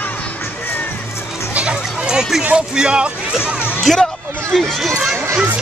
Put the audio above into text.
I'm gonna beat both of y'all. Get up. I'm gonna beat you. I'm gonna beat you.